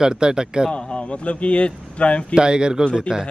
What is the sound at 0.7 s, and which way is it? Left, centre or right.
Speech, left.